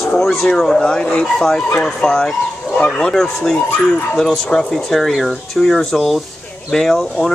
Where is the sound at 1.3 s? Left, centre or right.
Centre.